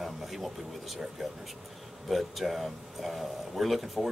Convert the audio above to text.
He won't be with us there at Governor's. But we're looking forward.